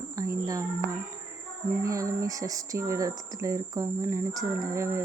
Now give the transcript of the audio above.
ஐந்தாம் நாள். உண்மையாலுமே சஷ்டி விரதத்தில் இருக்கவங்க நினச்சது நிறைவேறும்.